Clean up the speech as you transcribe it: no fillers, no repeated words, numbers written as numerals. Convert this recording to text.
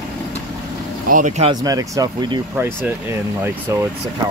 All the cosmetic stuff, we do price it in, like, so it's account.